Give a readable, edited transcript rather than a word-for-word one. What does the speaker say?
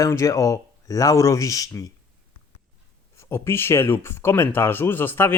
Będzie o laurowiśni. W opisie lub w komentarzu zostawię